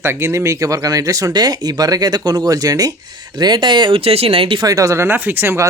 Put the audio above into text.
తగ్గింది. మీకు ఎవరికైనా ఇంట్రెస్ట్ ఉంటే ఈ బర్రెకి అయితే కొనుగోలు చేయండి. రేట్ వచ్చేసి 95,000 అన్న, ఫిక్స్ ఏం కాదు.